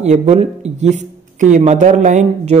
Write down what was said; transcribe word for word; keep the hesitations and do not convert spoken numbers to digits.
ये बुल इसकी mother line जो।